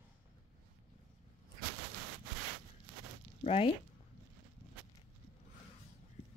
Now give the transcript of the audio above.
Right?